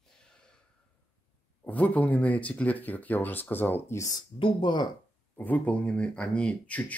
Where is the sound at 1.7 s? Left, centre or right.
Centre.